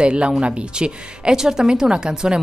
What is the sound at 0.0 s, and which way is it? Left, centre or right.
A woman's voice, right.